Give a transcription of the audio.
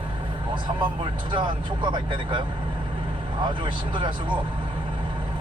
3만 불 투자한 효과가 있다니까요. 아주 힘도 잘 쓰고.